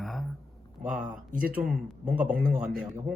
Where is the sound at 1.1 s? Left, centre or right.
Right.